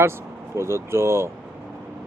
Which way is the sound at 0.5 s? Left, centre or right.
Right.